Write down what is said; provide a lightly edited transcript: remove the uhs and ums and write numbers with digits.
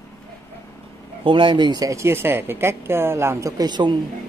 Hôm nay mình sẽ chia sẻ cái cách làm cho cây sung.